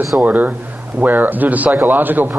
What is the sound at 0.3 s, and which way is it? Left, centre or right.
Speech, right.